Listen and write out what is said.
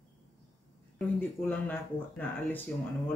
Pero hindi ko lang naalis yung ano.